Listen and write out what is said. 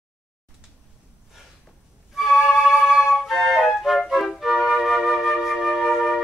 (no speech)